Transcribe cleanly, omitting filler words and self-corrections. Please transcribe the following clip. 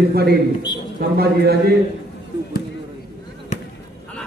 Patil, Sambhaji Raje.